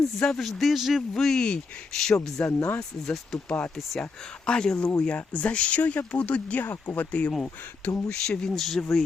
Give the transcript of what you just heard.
Завжди живий, щоб за нас заступатися. Алілуя! За що я буду дякувати йому? Тому що він живий.